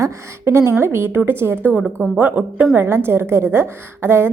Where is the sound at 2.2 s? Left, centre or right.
Right.